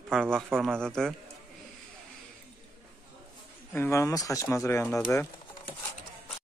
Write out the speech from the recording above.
Parlaq formadadır. Ünvanımız Xaçmaz rayonundadır.